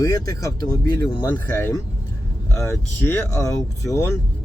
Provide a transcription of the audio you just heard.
Битих автомобілів Манхейм чи аукціон.